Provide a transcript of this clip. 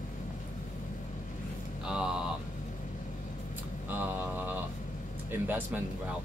Investment route.